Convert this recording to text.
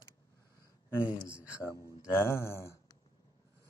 איזה חמודה.